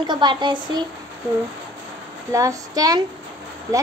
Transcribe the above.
का पार्टनरशिप तो +10।